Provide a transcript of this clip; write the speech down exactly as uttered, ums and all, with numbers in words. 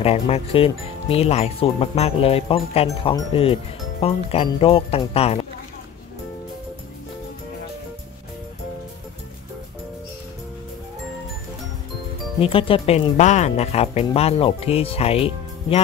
แรงมากขึ้น มีหลายสูตรมากๆเลย ป้องกันท้องอืด ป้องกันโรคต่างๆ นี่ก็จะเป็นบ้านนะครับ เป็นบ้านหลบที่ใช้หญ้า